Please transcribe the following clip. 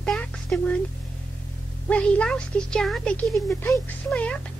Baxter one. Well, he lost his job. They give him the pink slip.